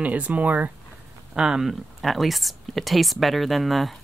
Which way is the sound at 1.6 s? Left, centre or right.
Centre.